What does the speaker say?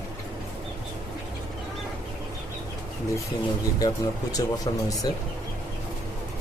দেশি মুরগিকে আপনার কুচে বসানো হয়েছে।